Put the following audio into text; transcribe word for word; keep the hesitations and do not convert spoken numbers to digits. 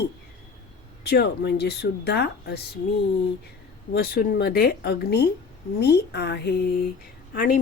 च म्हणजे सुद्धा, अस्मी वसूंमध्ये अग्नी मी आहे. आणि.